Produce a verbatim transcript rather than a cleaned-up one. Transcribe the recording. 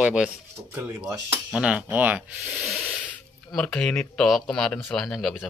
Oh, bos. Tugel nih, bos. Mana? Wah. Merga ini tok kemarin selahnya nggak bisa.